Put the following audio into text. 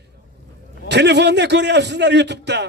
Telefonda ko'ryapsizlar YouTube'da.